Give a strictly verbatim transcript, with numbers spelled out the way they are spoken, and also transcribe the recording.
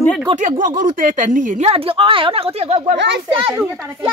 Gũtirĩ nguo ngũrutĩte niĩ. Niĩ ndio oe ona gũtirĩ nguo ngũrutĩte niĩ.